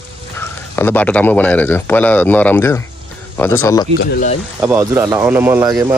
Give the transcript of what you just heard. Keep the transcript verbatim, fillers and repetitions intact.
अन्त बाटो राम्रो बनाएर रहेछ, पहिला नराम्रो थियो, अझ सल्लक्क। अब हजुरहरूलाई आउन मन लागेमा।